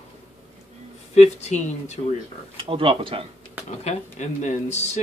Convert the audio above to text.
15 to rearguard. I'll drop a 10. Okay, and then 6.